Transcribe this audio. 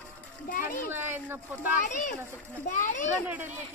Daddy, झंडुआ एन्ना Potar सिखना सिखना। Daddy. पूरा नेड़े लेके।